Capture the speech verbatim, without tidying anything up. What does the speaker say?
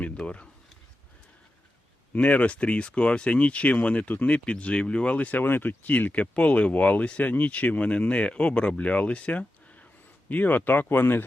Помідор. Не розтріскувався, нічим вони тут не підживлювалися, вони тут тільки поливалися, нічим вони не оброблялися. І отак вони.